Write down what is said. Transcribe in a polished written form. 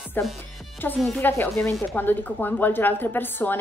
Ciò significa che ovviamente quando dico coinvolgere altre persone